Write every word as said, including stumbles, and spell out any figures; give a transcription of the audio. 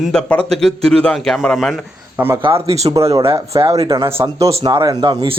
இந்த படத்துக்கு திரு தான் கேமராமேன். நம்ம கார்த்திக் சுப்புராஜோட ஃபேவரட்டான சந்தோஷ் நாராயண் தான் மியூசிக்.